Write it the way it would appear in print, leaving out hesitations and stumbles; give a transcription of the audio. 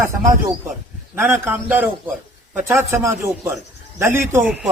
સમાજો ઉપર, નાના કામદારો ઉપર, પછાત સમાજો ઉપર, દલિતો ઉપર.